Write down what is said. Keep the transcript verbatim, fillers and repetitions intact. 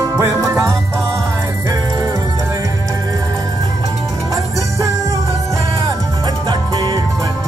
With my cowboy to the lead. I sit to the stand and I keep.